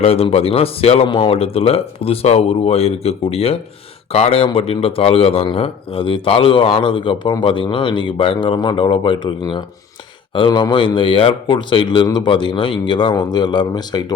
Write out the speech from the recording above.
இடம் எதுன்னு பார்த்தீங்கன்னா, சேலம் மாவட்டத்தில் புதுசாக உருவாகி இருக்கக்கூடிய காடையாம்பட்டின்ற தாலுகா தாங்க. அது தாலுகா ஆனதுக்கப்புறம் பார்த்தீங்கன்னா இன்றைக்கி பயங்கரமாக டெவலப் ஆகிட்டு இருக்குங்க. அதுவும் இல்லாமல் இந்த ஏர்போர்ட் சைட்லேருந்து பார்த்தீங்கன்னா இங்கே தான் வந்து எல்லாருமே சைட்டு.